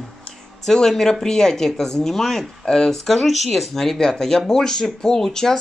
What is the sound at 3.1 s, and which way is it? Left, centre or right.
Speech, centre.